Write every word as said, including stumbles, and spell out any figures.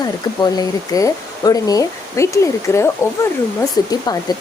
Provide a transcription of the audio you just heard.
இருக்கு போல இருக்கு. உடனே வீட்டில் இருக்கிற ஒவ்வொரு ரூமாக சுற்றி பார்த்துட்டு.